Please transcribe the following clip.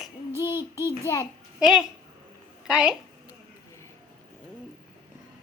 G T Z. A, काय?